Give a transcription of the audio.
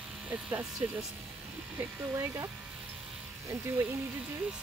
It's best to just pick the leg up and do what you need to do.